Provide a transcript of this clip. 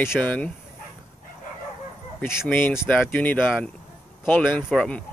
Which means that you need a pollen from